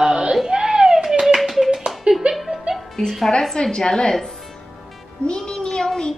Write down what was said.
Yay! These products are jealous. Me, me, me only.